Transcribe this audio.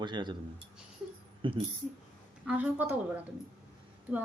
বসে আছো তুমি? আমার সঙ্গে কথা বলবো না তুমি। তুমি।